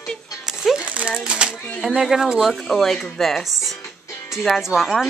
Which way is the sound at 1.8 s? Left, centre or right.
Centre.